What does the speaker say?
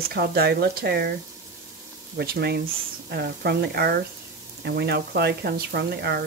It's called De La Terre, which means from the earth, and we know clay comes from the earth.